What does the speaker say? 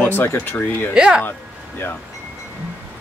It's like a tree. It's not, yeah.